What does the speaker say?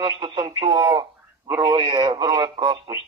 Ono što sam čuo vrlo je prosto.